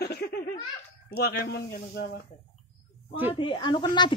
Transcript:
Wah, kemen kene sawah. Wah, di anu kena.